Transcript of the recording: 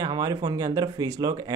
हमारे फ़ोन के अंदर फेस लॉक।